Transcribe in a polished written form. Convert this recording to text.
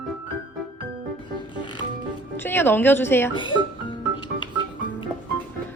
춘이가 넘겨주세요.